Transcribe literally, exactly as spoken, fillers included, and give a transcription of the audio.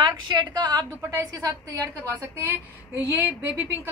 Dark shade का आप दुपट्टा इसके साथ तैयार करवा सकते हैं। ये बेबी पिंक।